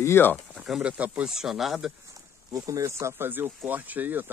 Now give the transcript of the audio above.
Aí, ó, a câmera tá posicionada. Vou começar a fazer o corte aí, ó. Tá?